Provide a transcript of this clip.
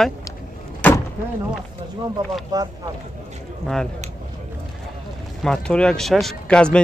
Майли. Мотор 1.6 газ.